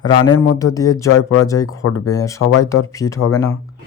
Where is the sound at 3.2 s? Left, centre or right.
Left.